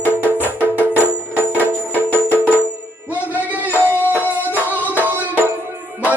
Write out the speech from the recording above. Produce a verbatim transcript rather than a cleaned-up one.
ಒಸಗೆಯಾದುದು.